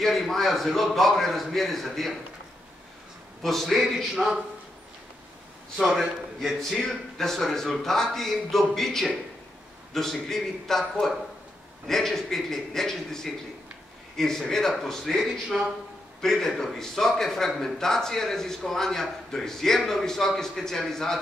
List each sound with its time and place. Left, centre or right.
0.0 s a man's voice: centre
3.6 s a man's voice: centre
5.8 s a man's voice: centre
6.6 s a man's voice: centre
10.2 s a man's voice: centre
15.1 s speech: centre
16.2 s a man's voice: centre